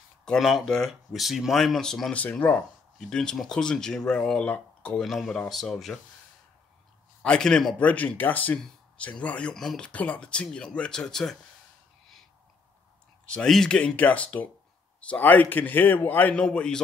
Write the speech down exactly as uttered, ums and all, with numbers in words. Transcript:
Gone out there, we see my man, some man is saying, rah, you're doing to my cousin Jim, rah, all that going on with ourselves, yeah? I can hear my brethren gassing, saying, right, yo, mama, just pull out the thing, you know, red, te, te. So now he's getting gassed up. So I can hear what I know what he's